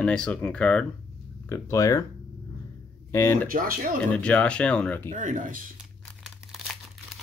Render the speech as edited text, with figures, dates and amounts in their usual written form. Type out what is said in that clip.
A nice looking card. Good player. And Josh Allen. And a Josh Allen rookie. Very nice.